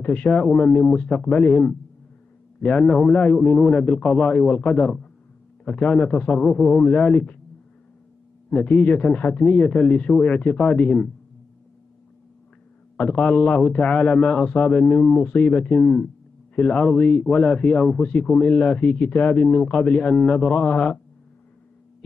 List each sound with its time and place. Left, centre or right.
0.0 s a man's voice: left
8.5 s a man's voice: centre
12.9 s a man's voice: left